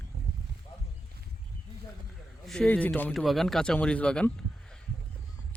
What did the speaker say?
সেই যে টমেটো বাগান, কাঁচামরিচ বাগান।